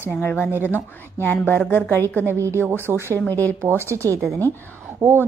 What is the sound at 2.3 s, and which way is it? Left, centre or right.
Speech, right.